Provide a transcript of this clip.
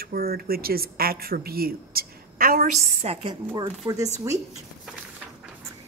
Word, which is attribute. Our second word for this week.